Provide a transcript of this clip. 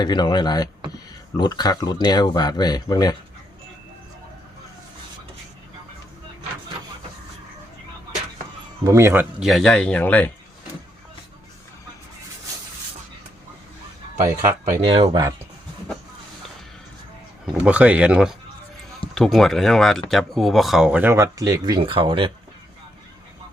พี่น้องหลายๆ หลุดคักหลุดแนวบาทไว้เบิ่งเนี่ย บ่มีหอดเหยื่อใยหยังเลย ไปคักไปแนวบาท ผมบ่เคยเห็น ทุกงวดก็ยังว่าจับคู่บ่เข้าก็ยังว่าเลขวิ่งเข้าเนี่ย